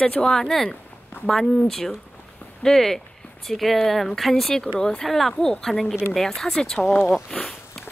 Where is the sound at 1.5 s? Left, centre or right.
Centre.